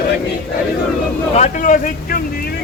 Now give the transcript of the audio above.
കാട്ടിൽ വസിക്കും ജീവി.